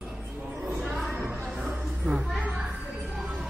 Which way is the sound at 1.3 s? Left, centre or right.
Right.